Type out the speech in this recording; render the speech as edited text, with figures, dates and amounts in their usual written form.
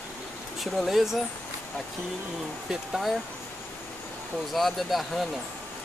Tirolesa, aqui em Petar, pousada da Rana.